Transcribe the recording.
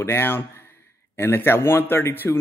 Down, and it's at 132.